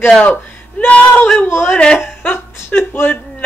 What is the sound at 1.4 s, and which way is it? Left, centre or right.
Speech, left.